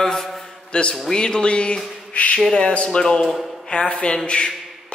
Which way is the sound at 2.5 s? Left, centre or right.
Left.